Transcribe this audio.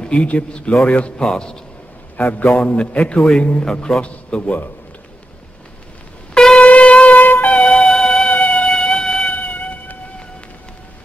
Egypt's glorious past have gone echoing across the world.